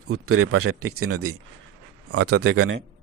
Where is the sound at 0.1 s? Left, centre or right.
Right.